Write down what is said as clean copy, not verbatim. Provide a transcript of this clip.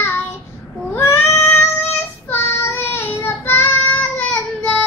World is falling apart and the